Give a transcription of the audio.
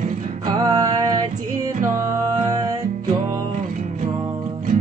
I did not go wrong.